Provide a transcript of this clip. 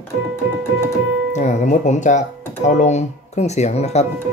สมมติผมจะเอาลงครึ่งเสียงนะครับ